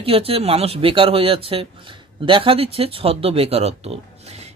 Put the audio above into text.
কি হচ্ছে, মানুষ বেকার হয়ে যাচ্ছে, দেখা দিচ্ছে ছদ্ম বেকারত্ব।